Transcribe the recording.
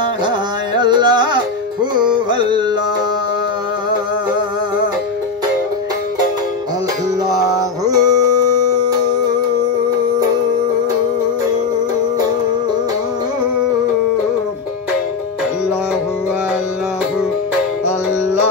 اللہ ہو اللہ۔ اللہ ہو۔ اللہ اللہ۔